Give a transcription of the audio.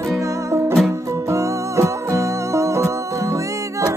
Oh, we gonna.